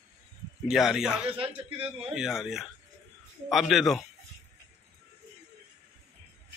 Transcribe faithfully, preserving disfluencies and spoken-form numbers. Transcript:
ये आ रही है, ये आ रही है, अब दे दो।